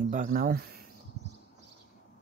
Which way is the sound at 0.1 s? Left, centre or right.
Right.